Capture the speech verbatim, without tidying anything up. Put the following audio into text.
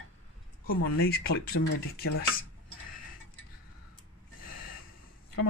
Come on, these clips are ridiculous. Come